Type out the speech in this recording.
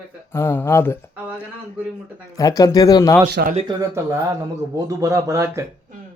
ಹಾಂ, ಅದು. ಅವಾಗನ ಒಂದ್ ಗುರಿ ಮುಟ್ಟದಂಗ. ಯಾಕಂತಂದ್ರೆ ನಾವು ಶಾಲೆ ಕಲಿತಲ್ಲ, ನಮಗೆ ಓದು ಬರಾಕ.